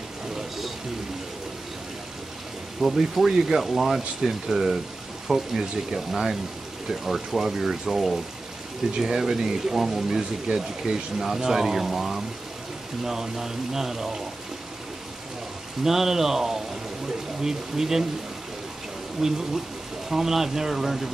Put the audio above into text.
To us. Well, before you got launched into folk music at 9 or 12 years old, did you have any formal music education outside of your mom? No, not at all. Not at all. We didn't. Tom and I have never learned to